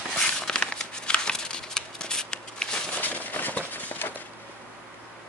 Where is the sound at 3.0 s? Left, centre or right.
Left.